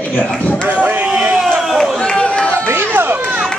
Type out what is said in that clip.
Up.